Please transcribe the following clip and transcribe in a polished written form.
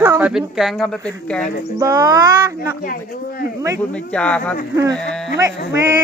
ไปเป็นแก๊งครับไปเป็นแก๊ง บอเนาะ ไม่ พูดไม่จาครับแหม ไม่ไม่